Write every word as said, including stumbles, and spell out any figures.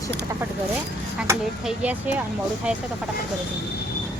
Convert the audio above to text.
છે ફટાફટ ઘરે, કારણ કે લેટ થઈ ગયા છે અને મોડું થાય છે, તો ફટાફટ ઘરે જઈએ.